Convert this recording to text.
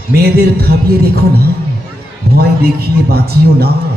মেয়েদের থামিয়ে রেখো না, ভয় দেখিয়ে বাঁচিও না।